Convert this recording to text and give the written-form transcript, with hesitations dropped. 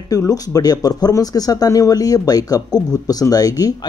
Looks, बढ़िया performance के साथ आने वाली ये बाइक आपको बहुत पसंद आएगी।